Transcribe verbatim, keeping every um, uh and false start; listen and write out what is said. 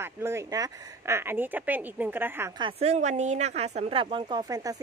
าทเลยนะอ่ะอันนี้จะเป็นอีกหนึ่งกระถางค่ะ ซึ่งวันนี้นะคะสำหรับวังกอแฟนตาซี